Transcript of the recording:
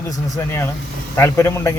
Business തന്നെയാണ്. താല്പര്യമുണ്ടെങ്കിൽ.